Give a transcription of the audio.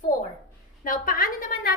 4. Now, paano naman natin